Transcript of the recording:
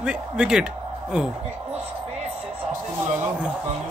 Wicket. ओह।